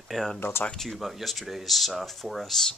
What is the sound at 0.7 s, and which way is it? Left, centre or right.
Speech, centre.